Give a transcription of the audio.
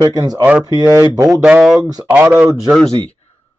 Pickens RPA Bulldogs Auto Jersey.